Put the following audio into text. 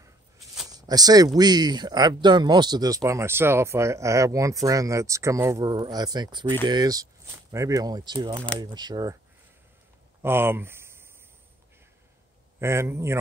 I say we, I've done most of this by myself. I have one friend that's come over, I think 3 days, maybe only 2, I'm not even sure. And, you